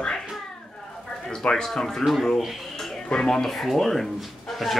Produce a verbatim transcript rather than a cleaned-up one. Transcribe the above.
As bikes come through, we'll put them on the floor and adjust.